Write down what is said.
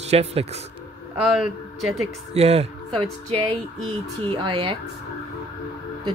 Jetflix. Oh, Jetix. Yeah. So it's Jetix. The